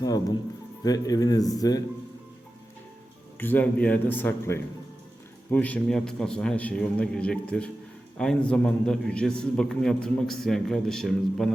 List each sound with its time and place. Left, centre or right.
0.0 s a man's voice: centre
3.3 s a man's voice: centre